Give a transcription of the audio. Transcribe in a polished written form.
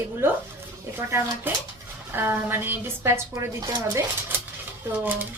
এগুলো একটা আমাকে মানে ডিসপ্যাচ করে দিতে হবে। তো।